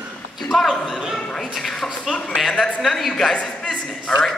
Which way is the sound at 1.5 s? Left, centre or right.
Centre.